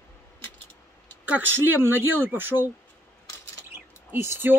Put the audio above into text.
Как шлем надел и пошел. И все.